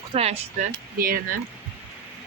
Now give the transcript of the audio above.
Kutay açtı diğerini.